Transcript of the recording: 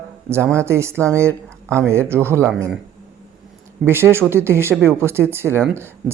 জামায়াতে ইসলামীর আমির রুহুল আমিন। বিশেষ অতিথি হিসেবে উপস্থিত ছিলেন।